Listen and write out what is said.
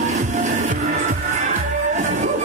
(no speech)